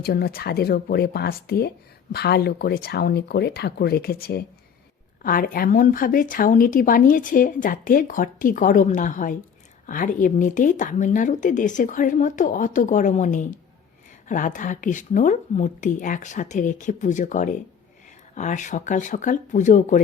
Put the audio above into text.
জন্য ছাদের ওপরে বাঁশ দিয়ে ভালো করে ছাউনি করে ঠাকুর রেখেছে। আর এমনভাবে ছাউনিটি বানিয়েছে যাতে ঘরটি গরম না হয়। আর এমনিতেই তামিলনাড়ুতে দেশে ঘরের মতো অত গরমও নেই। রাধা কৃষ্ণর মূর্তি একসাথে রেখে পুজো করে, আর সকাল সকাল পুজোও করে।